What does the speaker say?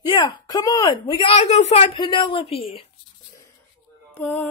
Yeah, come on. We gotta go find Penelope. But.